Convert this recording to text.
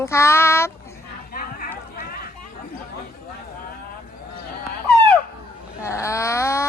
ครับ